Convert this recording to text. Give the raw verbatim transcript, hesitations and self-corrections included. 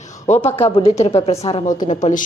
ఓ పక్క బుల్లితెరపై ప్రసారమవుతున్న పలు.